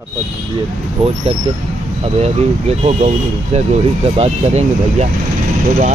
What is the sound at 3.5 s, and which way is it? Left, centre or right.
Speech, right.